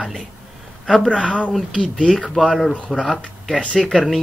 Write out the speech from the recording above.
लें। अब रहा उनकी देखभाल और ख़ुराक कैसे करनी।